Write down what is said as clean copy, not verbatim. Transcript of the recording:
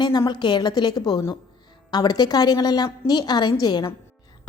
നമ്മൾ കേരളത്തിലേക്ക് പോകുന്നു. അവിടുത്തെ കാര്യങ്ങളെല്ലാം നീ അറേഞ്ച് ചെയ്യണം.